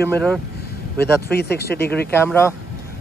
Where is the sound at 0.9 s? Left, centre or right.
Left.